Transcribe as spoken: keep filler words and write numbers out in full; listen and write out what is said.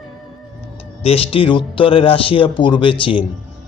দেশটির উত্তরে রাশিয়া, পূর্বে চীন।